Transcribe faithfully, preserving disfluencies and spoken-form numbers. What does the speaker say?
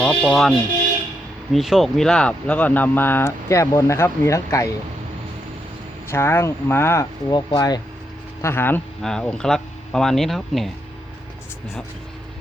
ขอพร มีโชค มีลาภแล้วก็นำมาแก้บนนะครับ มีทั้งไก่ ช้าง ม้าวัวควาย ทหารอ่าองครักษ์ประมาณนี้นะครับนี่ นะครับ